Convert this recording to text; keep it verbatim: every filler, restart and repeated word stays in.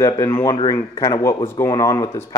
I've been wondering kind of what was going on with this.